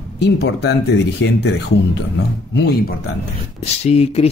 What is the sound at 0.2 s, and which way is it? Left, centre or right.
Speech, left.